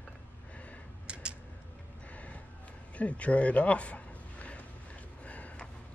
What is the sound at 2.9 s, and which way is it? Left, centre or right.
Speech, left.